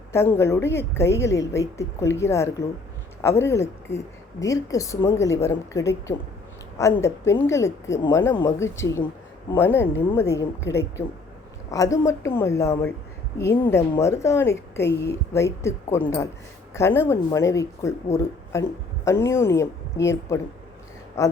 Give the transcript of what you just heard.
தங்களுடைய கைகளில் வைத்து கொள்கிறார்களோ அவர்களுக்கு தீர்க்க சுமங்கலி வரம் கிடைக்கும். அந்த பெண்களுக்கு மன மகிழ்ச்சியும் மன நிம்மதியும் கிடைக்கும். அது மட்டுமல்லாமல் இந்த மருதாணி கையை வைத்து கொண்டால் கணவன் மனைவிக்குள் ஒரு அந்யோன்யம் ஏற்படும்.